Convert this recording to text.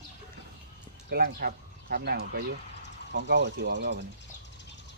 กำลังขับน้ำออกไปอยู่ ของเก่าก็สิออกแล้วบัดนี้